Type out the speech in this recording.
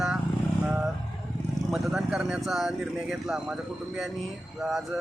मतदान करण्याचा निर्णय घेतला. माझ्या कुटुंबियांनी आज.